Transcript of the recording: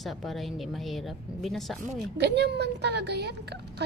Para hindi mahirap. Binasa mo eh. Ganyan man talaga yan.